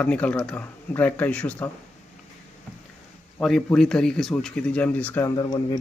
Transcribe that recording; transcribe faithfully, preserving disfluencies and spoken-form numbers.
निकल रहा था, ड्रैग का इश्यूज था और ये पूरी तरीके से हो चुकी थी जैम, जिसका अंदर वन वे।